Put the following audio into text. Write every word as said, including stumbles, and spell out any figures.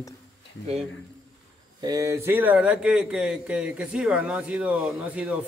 Sí. Eh, sí, la verdad que, que, que, que sí, va, no ha sido, no ha sido.